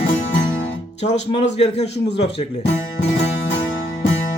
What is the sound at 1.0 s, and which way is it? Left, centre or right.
Speech, left.